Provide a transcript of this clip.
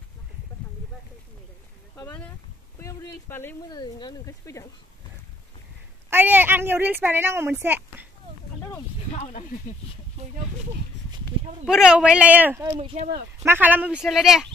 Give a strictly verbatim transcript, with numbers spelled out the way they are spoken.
माबानो बैयाव रिल्स बानायनो मोजां जायोना नोंखायसो फैदों। ओइ दे आंनियाव रिल्स बानायनांगौ मोनसे। बोरो अबाय लायो? मा खालामो बिसोरलाय दे।